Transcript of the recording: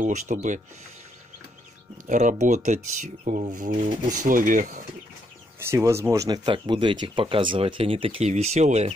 Чтобы работать в условиях всевозможных. Так, буду этих показывать. Они такие веселые.